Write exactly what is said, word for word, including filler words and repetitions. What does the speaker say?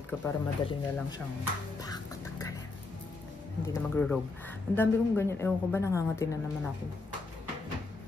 Ko para madali na lang siyang pak, tanggalin. Hindi na magro-robe. Ang dami kong ganyan. Ewan ko ba, nangangati na naman ako.